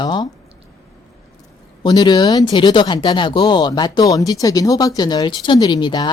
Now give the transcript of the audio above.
오늘은 재료도 간단하고 맛도 엄지척인 호박전을 추천드립니다.